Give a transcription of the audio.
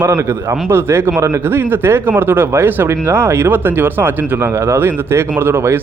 மரம் இருக்குது. 50 தேக்கு மரம் இருக்குது. இந்த தேக்கு மரத்தோட வயசு அப்படின்னா 25 வருஷம் ஆச்சுன்னு சொன்னாங்க. அதாவது இந்த தேக்கு மரத்தோட வயசு.